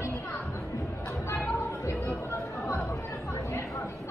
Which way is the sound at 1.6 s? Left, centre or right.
Left.